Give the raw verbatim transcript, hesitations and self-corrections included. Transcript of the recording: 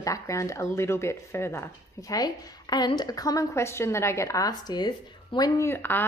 Background a little bit further, okay? And a common question that I get asked is, when you are